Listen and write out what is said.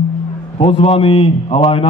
Pozvaní, ale aj